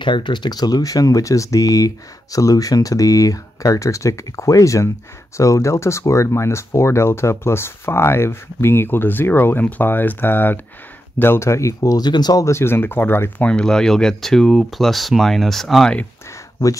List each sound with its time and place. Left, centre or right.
0.0 s speech: left
12.4 s speech: left
13.5 s speech: centre